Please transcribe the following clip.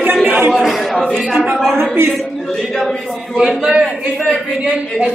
Can be peace. In my opinion,